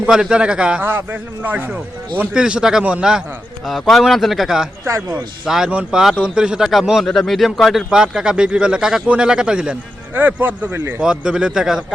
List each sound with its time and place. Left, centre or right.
0.0 s speech: centre
0.8 s a man's voice: right
2.3 s speech: centre
3.7 s a man's voice: centre
10.2 s a man's voice: right
11.0 s speech: centre